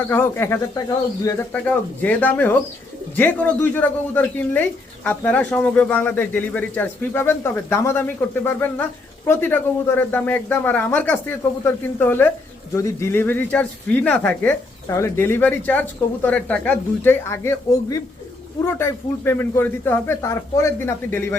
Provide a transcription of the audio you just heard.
টাকা হোক, 1000 টাকা হোক, 2000 টাকা হোক, যে দামে হোক, যে কোনো দুই জোড়া কবুতর কিনলেই আপনারা সমগ্র বাংলাদেশ delivery charge free পাবেন। তবে দামাদামি করতে পারবেন না, প্রতিটা কবুতরের দাম একদম। আর আমার কাছ থেকে কবুতর কিনতে হলে যদি delivery charge free না থাকে, তাহলে ডেলিভারি চার্জ, কবুতরের টাকা দুইটাই আগে অগ্রিম পুরোটাই ফুল পেমেন্ট করে দিতে হবে, তারপরের দিন আপনি ডেলিভারি।